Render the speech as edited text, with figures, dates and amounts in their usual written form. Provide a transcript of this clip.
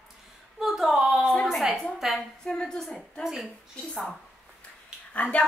Voto 7. 6,5, 7? Sì, ci sta. Andiamo.